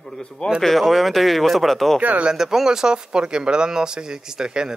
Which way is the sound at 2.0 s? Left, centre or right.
Right.